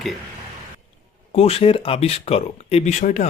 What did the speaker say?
কে? কোষের আবিষ্কারক, এ বিষয়টা।